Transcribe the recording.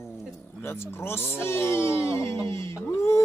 That's gross.